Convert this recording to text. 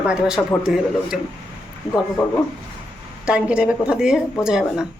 বাড়িতে সব ভর্তি হয়ে যাবে লোকজন, গল্প করবো, টাইম কেটে যাবে কোথা দিয়ে বোঝা যাবে না।